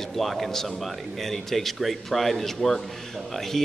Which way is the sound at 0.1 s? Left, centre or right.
Centre.